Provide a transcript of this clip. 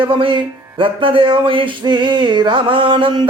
Ratnadevamayi Shri Ramananda.